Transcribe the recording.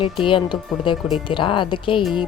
Tea ಅಂತೂ ಕುಡ್ದೇ ಕುಡಿತೀರಾ, ಅದಕ್ಕೆ ಈ.